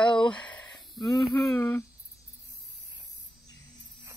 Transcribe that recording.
Oh, mm-hmm.